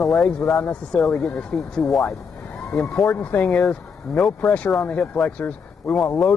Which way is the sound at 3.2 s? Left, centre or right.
Left.